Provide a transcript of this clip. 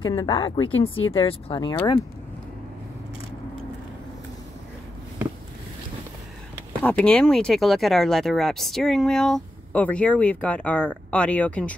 In the back, we can see there's plenty of room. Hopping in, we take a look at our leather-wrapped steering wheel. Over here, we've got our audio control.